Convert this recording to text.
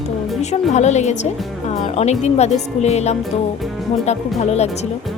তো ভীষণ ভালো লেগেছে। আর অনেক দিন বাদে স্কুলে এলাম, তো মনটা খুব ভালো লাগছিল।